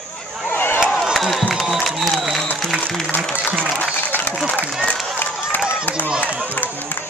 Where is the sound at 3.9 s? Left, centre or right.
Left.